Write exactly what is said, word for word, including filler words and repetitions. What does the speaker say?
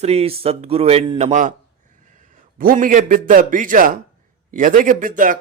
ಶ್ರೀ ಸದ್ಗುರುವೇ ನಮಃ. ಭೂಮಿಗೆ ಬಿದ್ದ ಬೀಜ ಎದೆಗೆ ಬಿದ್ದ.